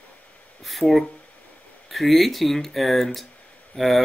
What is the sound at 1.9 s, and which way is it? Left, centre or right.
Speech, centre.